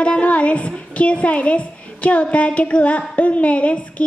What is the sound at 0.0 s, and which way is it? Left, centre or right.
A woman's voice, left.